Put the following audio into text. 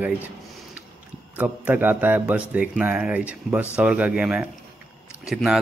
Guys. कब तक आता है बस देखना है गाइज, बस सबर का गेम है। जितना।